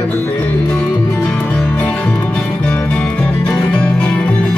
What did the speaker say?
Fade.